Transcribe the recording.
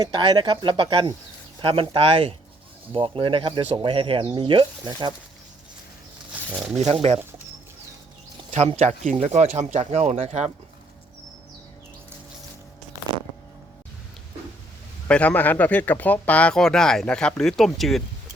ตายนะครับรับประกันถ้ามันตาย บอกเลยนะครับเดี๋ยวส่งไปให้แทนมีเยอะนะครับ มีทั้งแบบ ชำจากกิ่งแล้วก็ชำจากเง่านะครับ ไปทำอาหารประเภทกระเพาะปลาก็ได้นะครับ หรือต้มจืด